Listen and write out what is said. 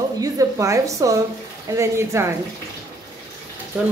Use a bar of soap and then you're done. Don't.